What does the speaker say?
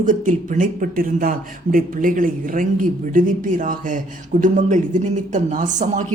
பிணைப்பட்டிருந்தால் உம்முடைய பிள்ளைகளை இறங்கி விடுவிப்பீராக. குடும்பங்கள் இது நிமித்தம் நாசமாகி.